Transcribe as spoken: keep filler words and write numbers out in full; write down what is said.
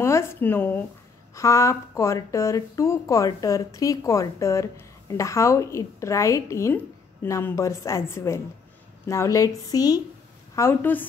Must know half, quarter, two quarter, three quarter and how it write in numbers as well. Now let's see how to.